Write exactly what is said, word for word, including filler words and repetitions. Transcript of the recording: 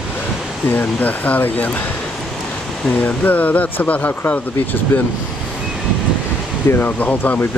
And uh, out again. And uh, that's about how crowded the beach has been, you know, the whole time we've been.